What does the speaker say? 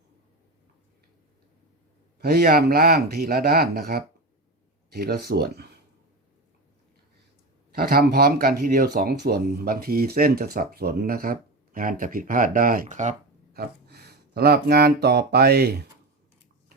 พยายามล่างทีละด้านนะครับ ทีละส่วน ถ้าทำพร้อมกันทีเดียวสองส่วนบางทีเส้นจะสับสนนะครับ งานจะผิดพลาดได้ครับ สำหรับงานต่อไป